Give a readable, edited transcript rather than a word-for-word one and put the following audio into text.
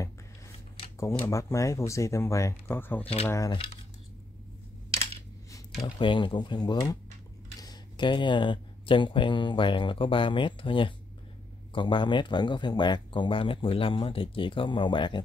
Cũng là bát máy Fuji tem vàng, có khâu theo la này. Đó, khoen này cũng khoen bướm. Cái chân khoen vàng là có 3 mét thôi nha. Còn 3 mét vẫn có khoen bạc, còn 3 mét 15 thì chỉ có màu bạc này.